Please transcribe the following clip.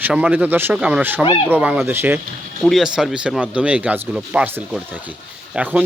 সম্মানিত দর্শক, আমরা সমগ্র বাংলাদেশে কুরিয়ার সার্ভিসের মাধ্যমে এই গাছগুলো পার্সেল করে থাকি। এখন।